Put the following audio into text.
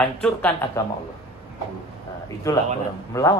Hancurkan agama Allah. Nah, itulah orang melawan.